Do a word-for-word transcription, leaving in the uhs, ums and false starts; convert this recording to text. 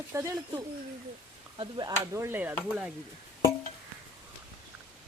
ಎಳುತ್ತು ಅದು ಅದು ಒಳ್ಳೆ, ಅದು ಹುಳಾಗಿದೆ.